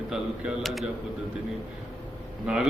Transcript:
तालुक्याला ज्या पद्धतीने नाग.